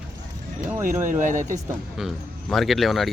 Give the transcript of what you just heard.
ఏమో 20-25 అయితే ఇస్తాం. మార్కెట్లో ఏమైనా అడిగి.